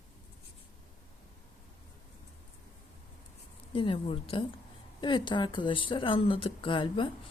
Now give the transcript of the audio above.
Yine burada. Evet arkadaşlar, anladık galiba.